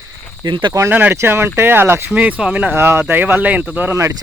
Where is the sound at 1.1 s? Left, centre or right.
Right.